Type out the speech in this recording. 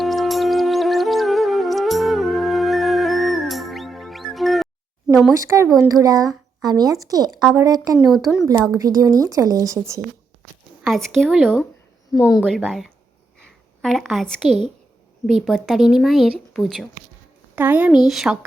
নমস্কার বন্ধুরা, আমি আজকে আবারও একটা নতুন ব্লগ ভিডিও নিয়ে চলে এসেছি। আজকে হলো মঙ্গলবার আর আজকে বিপত্তারিণী মায়ের পুজো। তাই আমি সকাল